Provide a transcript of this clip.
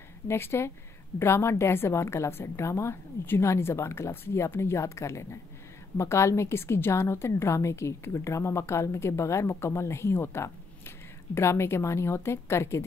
Next है, drama dash ज़बान का लफ्ज़ है। ड्रामा यूनानी ज़बान का लफ्ज़, ये आपने याद कर लेना है। मकालमे किसकी जान होते हैं? ड्रामे की, क्योंकि ड्रामा मकालमे के बगैर मुकम्मल नहीं होता। ड्रामे के मानी होते हैं करके।